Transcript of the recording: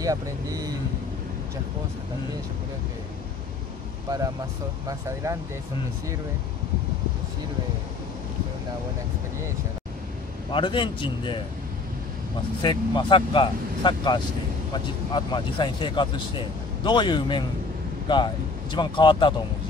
Aprendí muchas cosas también, yo creo que para más adelante eso me sirve, fue una buena experiencia. アルゼンチンで、まあ、サッカーして、まあ、実際に生活して、どういう面が一番変わったと思う？